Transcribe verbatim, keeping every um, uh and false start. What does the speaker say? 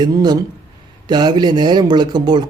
എന്നും രാവിലെ നേരം വെളുക്കുമ്പോൾ.